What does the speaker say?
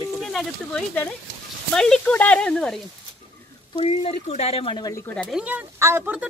ഇങ്ങനെ അകത്ത് പോയി ഇതാണ് വള്ളിക്കൂടാരം എന്ന് പറയും. ഫുള്ളൊരു കൂടാരമാണ് വള്ളിക്കൂടാരം. എനിക്ക് പുറത്തോട്ട്.